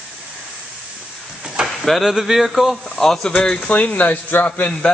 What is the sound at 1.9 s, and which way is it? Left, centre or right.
Speech, centre.